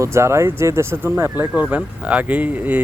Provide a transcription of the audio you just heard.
যারাই যে দেশের জন্য অ্যাপ্লাই করবেন আগেই।